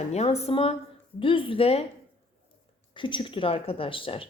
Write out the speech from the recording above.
Yansıma düz ve küçüktür arkadaşlar.